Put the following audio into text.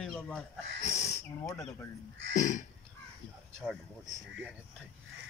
بابا، ہن موڈھے توں کڈھنی۔ یار چھڈ موڈھے موڈھیاں نے ایتھے۔